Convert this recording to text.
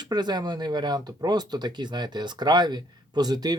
Приземлений варіант, то просто такі, знаєте, яскраві, позитивні.